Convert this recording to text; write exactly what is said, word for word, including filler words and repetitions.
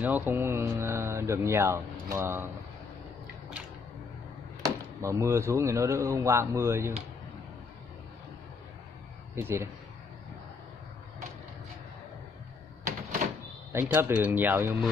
Nó không được nhiều mà mà mưa xuống thì nó đỡ, hôm qua mưa chứ. Cái gì đây? Đánh thấp thì nhiều nhưng mưa.